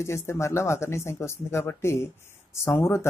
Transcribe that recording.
చేస్తే మరలా అకర్ణీయ సంఖ్య వస్తుంది. కాబట్టి సంవృత.